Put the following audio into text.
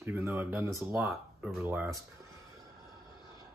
Even though I've done this a lot over the last